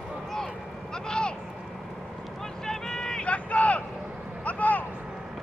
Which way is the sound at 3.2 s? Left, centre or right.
Left.